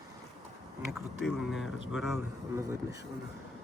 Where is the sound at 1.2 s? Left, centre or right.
Centre.